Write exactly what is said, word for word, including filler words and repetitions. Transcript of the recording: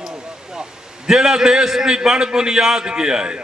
जेड़ा देश दी बन बुनियाद गया है।